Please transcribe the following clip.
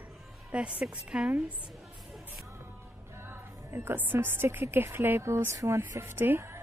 They're £6. They've got some sticker gift labels for £1.50.